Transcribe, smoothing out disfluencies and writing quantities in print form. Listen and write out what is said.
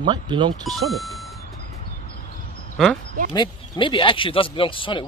Might belong to Sonic. Huh? Yeah. Maybe it actually does belong to Sonic.